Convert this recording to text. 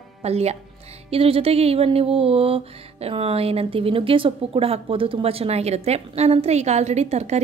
ಪಲ್ಯ. ಇದ್ರ ಜೊತೆಗೆ ಈವನ್ ನೀವು ಏನಂತೀವಿ ನುಗ್ಗೆ ಸೊಪ್ಪು ಕೂಡ ಹಾಕ್ಬೋದು, ತುಂಬ ಚೆನ್ನಾಗಿರುತ್ತೆ. ಆನಂತರ ಈಗ ಆಲ್ರೆಡಿ ತರಕಾರಿ.